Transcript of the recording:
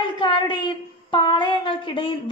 ഇസ്രായേൽക്കാരുടെയും പാളയങ്ങൾക്കിടയിൽ.